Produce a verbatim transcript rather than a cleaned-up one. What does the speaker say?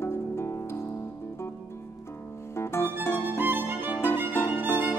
(no speech)